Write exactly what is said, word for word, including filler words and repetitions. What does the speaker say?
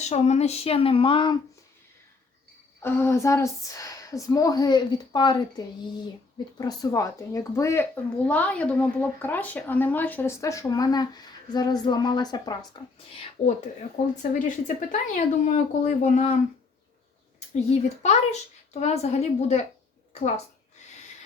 Що в мене ще нема е, зараз змоги відпарити її, відпрасувати. Якби була, я думаю, було б краще, а нема через те, що в мене зараз зламалася праска. От, коли це вирішиться питання, я думаю, коли вона її відпариш, то вона взагалі буде класно.